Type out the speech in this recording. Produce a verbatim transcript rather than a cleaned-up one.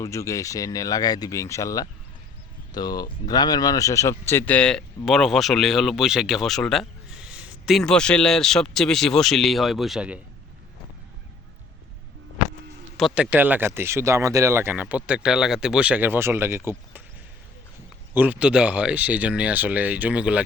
সূর্যকে এসে এনে লাগাই দিবে ইনশাল্লাহ। তো গ্রামের মানুষের সবচেয়ে বড় ফসলই হলো বৈশাখী ফসলটা। তিন ফসলের সবচেয়ে বেশি ফসলই হয় বৈশাখে প্রত্যেকটা এলাকাতে, শুধু আমাদের এলাকা না, প্রত্যেকটা এলাকাতে বৈশাখের ফসলটাকে খুব গুরুত্ব দেওয়া হয়। সেই জন্যই আসলে এই জমিগুলা।